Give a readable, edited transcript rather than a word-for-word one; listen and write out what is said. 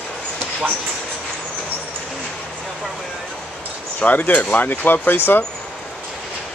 Watch. See how far away I am? Try it again. Line your club face up.